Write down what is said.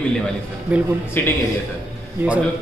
मिलने वाली सर। बिल्कुल। Sitting area sir. ये सर।